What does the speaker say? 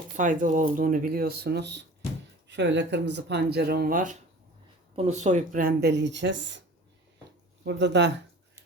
Faydalı olduğunu biliyorsunuz. Şöyle kırmızı pancarım var. Bunu soyup rendeleyeceğiz. Burada da